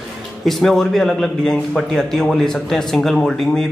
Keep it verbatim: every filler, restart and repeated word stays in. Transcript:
इसमें और भी अलग अलग डिजाइन की पट्टी आती है, वो ले सकते हैं। सिंगल मोल्डिंग में।